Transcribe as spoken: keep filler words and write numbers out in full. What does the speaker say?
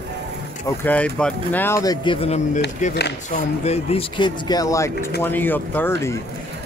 Okay, but now they're giving them, they're giving them some, they, these kids get like twenty or thirty.